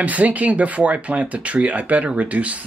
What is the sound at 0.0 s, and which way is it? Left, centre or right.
Speech, centre.